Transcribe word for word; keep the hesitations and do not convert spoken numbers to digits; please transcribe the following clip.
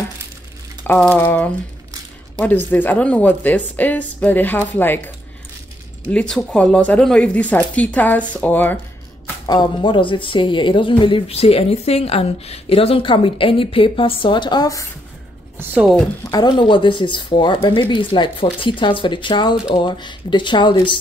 Um, what is this? I don't know what this is, but they have like little colors. I don't know if these are teethers or um what does it say here? It doesn't really say anything, and it doesn't come with any paper sort of. So I don't know what this is for, but maybe it's like for teethers for the child, or if the child is.